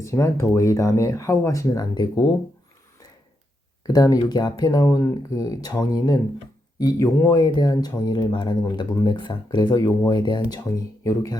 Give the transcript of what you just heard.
지만 the way 다음에 how 하시면 안 되고, 그 다음에 여기 앞에 나온 그 정의는 이 용어에 대한 정의를 말하는 겁니다. 문맥상. 그래서 용어에 대한 정의 이렇게.